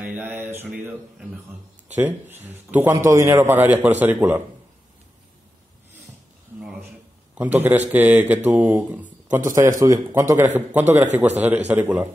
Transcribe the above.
Calidad de sonido es mejor. ¿Sí? ¿Tú cuánto dinero pagarías por ese auricular? No lo sé. ¿Cuánto crees que tú... ¿Cuánto estarías tú, cuánto crees que cuesta ese auricular?